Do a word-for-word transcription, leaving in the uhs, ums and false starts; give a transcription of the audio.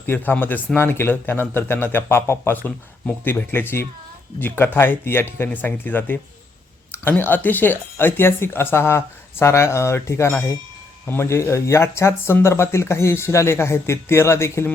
तीर्थामध्ये स्नान केलं, त्यानंतर त्यांना त्या पापापासून मुक्ती भेटल्याची जी कथा आहे ती या ठिकाणी सांगितली जाते. आणि अतिशय ऐतिहासिक असा हा सारा अ, ठिकाण आहे. म्हणजे अ, याच्याच संदर्भातील काही शिलालेख आहेत, ते तेरा देखील.